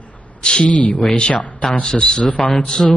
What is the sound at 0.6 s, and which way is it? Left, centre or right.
Speech, left.